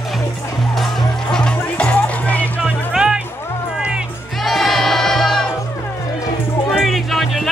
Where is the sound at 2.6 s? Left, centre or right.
Centre.